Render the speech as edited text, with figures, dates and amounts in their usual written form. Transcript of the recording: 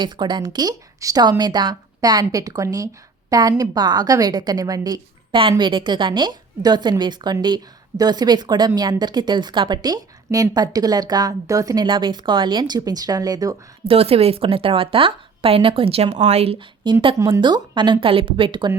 వేసుకోవడానికి స్టవ్ మీద ప్యాన్ పెట్టుకొని ప్యాన్ని బాగా వేడెక్కనివ్వండి. ప్యాన్ వేడెక్కగానే దోశను వేసుకోండి. దోశ వేసుకోవడం మీ అందరికీ తెలుసు కాబట్టి నేను పర్టికులర్గా దోశని ఎలా వేసుకోవాలి అని చూపించడం లేదు. దోశ వేసుకున్న తర్వాత పైన కొంచెం ఆయిల్, ఇంతకుముందు మనం కలిపి పెట్టుకున్న.